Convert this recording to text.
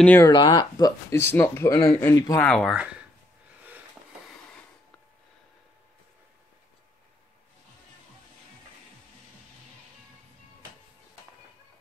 You can hear that, but it's not putting out any power.